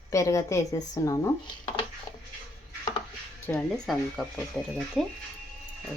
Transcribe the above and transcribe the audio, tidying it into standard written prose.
పెరుగైతే వేసేస్తున్నాను. చూడండి, సగం కప్పు పెరుగైతే.